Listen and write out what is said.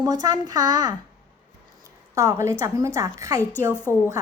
โมชั่นค่ะ ต่อกันเลยจ้ะพี่มันจากไข่เจียวฟูค่ะ